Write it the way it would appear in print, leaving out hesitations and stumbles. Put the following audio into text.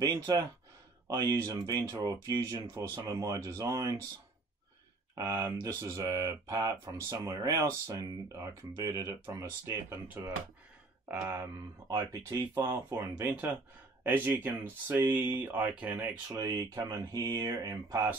Inventor. I use Inventor or Fusion for some of my designs. This is a part from somewhere else, and I converted it from a step into a IPT file for Inventor. As you can see, I can actually come in here and pass